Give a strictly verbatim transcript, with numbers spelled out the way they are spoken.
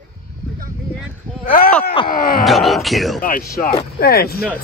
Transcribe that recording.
Double kill. Nice shot. Thanks. Nuts.